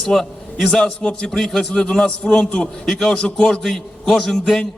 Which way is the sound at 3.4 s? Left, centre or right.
Centre.